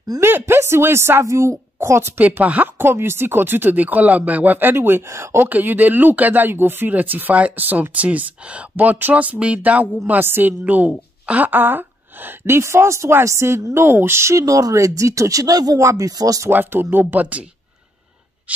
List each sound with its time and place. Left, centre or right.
0.2 s speech: right
2.8 s speech: right
5.5 s a woman's voice: right
16.4 s speech: right